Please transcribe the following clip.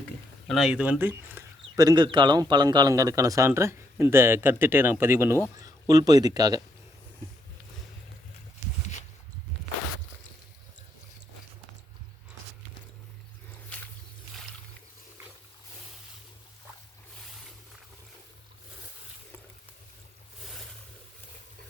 ஆனால் இது வந்து பெருங்கற்காலம் பழங்காலங்களுக்கான சான்றை இந்த கற்திட்டை நாம் பதிவு பண்ணுவோம் உள்பகுதிக்காக.